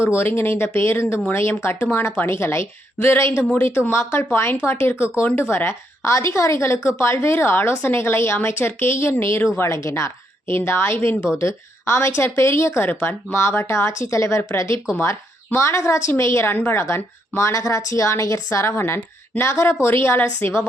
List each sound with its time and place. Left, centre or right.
0.0 s a woman's voice: left